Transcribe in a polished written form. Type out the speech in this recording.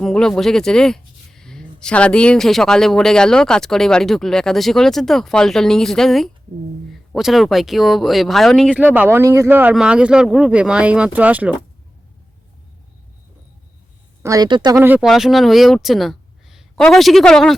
গুলো বসে গেছে রে। সারাদিন সেই সকালে ভোরে গেল, কাজ করে বাড়ি ঢুকলো। একাদশী করেছে তো, ফল টল নিয়ে গেছিল, তাই তুই? ও ছাড়ার উপায় কি? ও ভাইও নিয়ে গেছিলো, বাবাও নিয়ে গেছিলো, আর মা গেছিলো আর গ্রুপে। মা এইমাত্র আসলো। আর এটা তো এখনো সেই পড়াশোনার হয়ে উঠছে না। করো করো, শিখি করো। ওখানে।